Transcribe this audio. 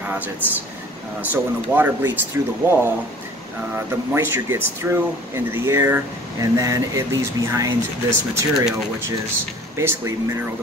Deposits. So when the water bleeds through the wall, the moisture gets through into the air, and then it leaves behind this material, which is basically mineral.